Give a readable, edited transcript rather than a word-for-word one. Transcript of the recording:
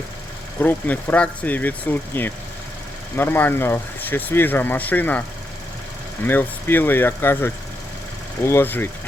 Крупних фракцій відсутні. Нормально, ще свіжа машина. Не вспіли, як кажуть, уложити.